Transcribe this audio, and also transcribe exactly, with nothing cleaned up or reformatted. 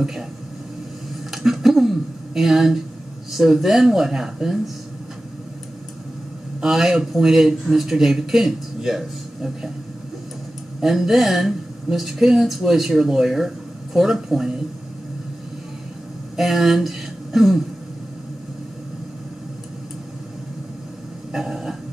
Okay. And so then what happens? I appointed Mister David Coons. Yes. Okay. And then Mister Coons was your lawyer, court appointed, and uh,